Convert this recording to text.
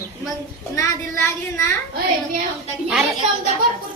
मग नादी लागली ना. अरे. समजा भरपूर.